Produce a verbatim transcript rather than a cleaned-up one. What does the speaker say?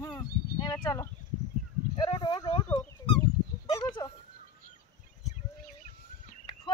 হুম, এবার চলো। এবার ওঠো ওঠো ওঠো। দেখেছো?